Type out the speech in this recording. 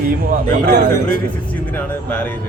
February 16-നാണ് marriage.